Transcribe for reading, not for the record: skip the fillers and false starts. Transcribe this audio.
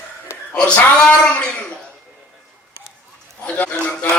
அவர் சாதாரண மனிதன் அல்ல. ராஜா.